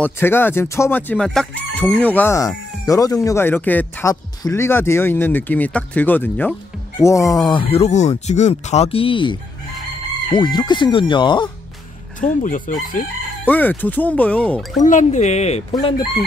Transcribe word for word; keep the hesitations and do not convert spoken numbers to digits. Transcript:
어, 제가 지금 처음 왔지만 딱 종류가 여러 종류가 이렇게 다 분리가 되어 있는 느낌이 딱 들거든요. 와, 여러분 지금 닭이 오 이렇게 생겼냐? 처음 보셨어요 혹시? 네, 저 처음 봐요. 폴란드에 폴란드.